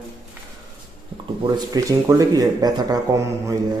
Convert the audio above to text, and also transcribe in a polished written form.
একটু পরে স্ট্রেচিং করলে কি ব্যথাটা কম হয়ে যায়।